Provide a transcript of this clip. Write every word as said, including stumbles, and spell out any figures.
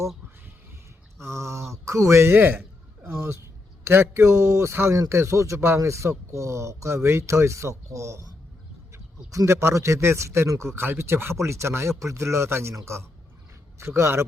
어, 그 외에 어, 대학교 사 학년 때 소주방 있었고, 그 웨이터 있었고, 군대 바로 제대했을 때는 그 갈비집 화불 있잖아요. 불 들러 다니는 거. 그거.